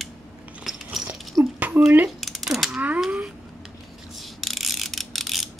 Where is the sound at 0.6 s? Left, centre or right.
Centre.